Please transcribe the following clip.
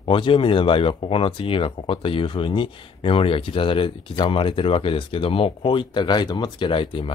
50mm の場合はここの次がここという風にメモリが刻まれてるわけですけども、こういったガイドも付けられています。